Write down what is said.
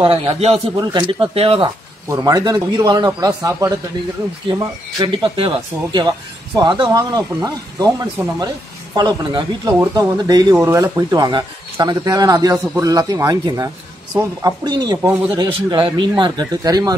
வராங்க. அத்தியாவசிய பொருள் கண்டிப்பாக தேவைதான். ஒரு மனிதனுக்கு உயிர் வாழணும் அப்படின்னா சாப்பாடு தண்ணிங்கிறது முக்கியமாக கண்டிப்பாக தேவை. ஸோ ஓகேவா? ஸோ அதை வாங்கணும் அப்படின்னா கவர்மெண்ட் சொன்ன மாதிரி ஃபாலோ பண்ணுங்க. வீட்டில் ஒருத்தவங்க வந்து டெய்லி ஒரு வேளை போயிட்டு வாங்க, தனக்கு தேவையான அத்தியாவசிய பொருள் எல்லாத்தையும் வாங்கிக்கோங்க. ஸோ அப்படி நீங்கள் போகும்போது ரேஷன் கடை, மீன் மார்க்கெட்டு, கறி மார்க்கெட்.